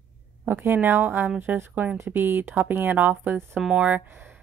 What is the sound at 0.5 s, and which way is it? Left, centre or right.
A woman's voice, centre.